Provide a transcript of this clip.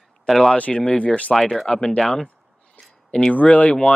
That allows you to move your slider up and down. And you really want